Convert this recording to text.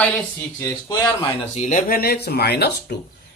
ପାଇଲେ 6x square minus 11x minus 2।